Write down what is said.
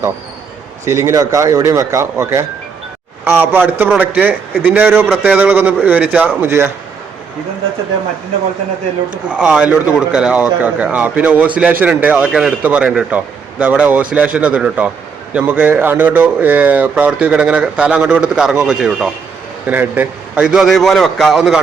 കേട്ടോ. സീലിങ്ങിൽ വെക്കാം, എവിടെയും വെക്കാം. ഓക്കെ. അപ്പോൾ അടുത്ത പ്രൊഡക്റ്റ്, ഇതിന്റെ ഒരു പ്രത്യേകതകളൊക്കെ ഒന്ന് വിവരിച്ചാ മുജിയ. ഇതെന്താ വെച്ചാൽ മറ്റിന്റെ പോലെ തന്നെ ഇത് എല്ലായിടത്തും. എല്ലായിടത്തും കൊടുക്കല്ലേ. ഓക്കെ. പിന്നെ ഓസിലേഷൻ ഉണ്ട്, അതൊക്കെയാണ് എടുത്ത് പറയേണ്ടത് കേട്ടോ. ഇതവിടെ ഓസിലേഷൻ അതുണ്ട് കേട്ടോ. നമുക്ക് അങ്ങോട്ടും പ്രവർത്തിക്കണം, ഇങ്ങനെ തല അങ്ങോട്ടും ഇങ്ങോട്ടും കറങ്ങുകയൊക്കെ ചെയ്യും കേട്ടോ. ഇങ്ങനെ ഹെഡ് ഇതും അതേപോലെ വെക്കാം, ഒന്ന്.